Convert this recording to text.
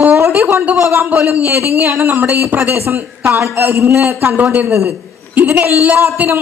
Body കൊണ്ടുപോകാൻ പോലും ഞെരുങ്ങിയാണ് നമ്മുടെ ഈ പ്രദേശം ഇന്ന് കണ്ടുകൊണ്ടിരുന്നത്. ഇതിനെല്ലാത്തിനും.